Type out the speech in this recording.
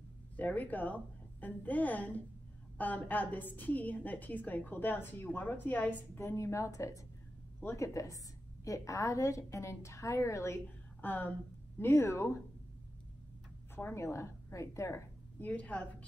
There we go. And then add this tea, and that tea is going to cool down. So you warm up the ice, then you melt it. Look at this. It added an entirely new formula right there. You'd have